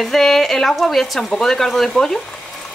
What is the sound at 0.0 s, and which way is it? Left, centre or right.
Speech, centre.